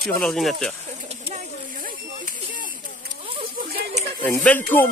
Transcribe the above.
Sur l'ordinateur. Une belle courbe.